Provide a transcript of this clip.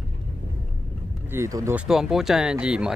जी तो दोस्तों, हम पहुँचे हैं जी।